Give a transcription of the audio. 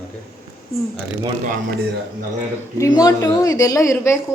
Remote on ಮಾಡಿದ್ರೆ ಒಂದು ಅರ್ಧ ಗಂಟೆ. ರಿಮೋಟು ಇದೆಲ್ಲ ಇರಬೇಕು.